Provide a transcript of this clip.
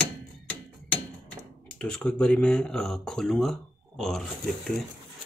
तो इसको एक बारी मैं खोलूँगा और देखते हैं।